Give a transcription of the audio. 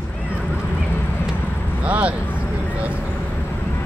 Nice. Good adjustment.